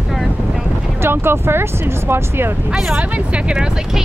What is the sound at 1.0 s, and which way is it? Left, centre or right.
Speech, right.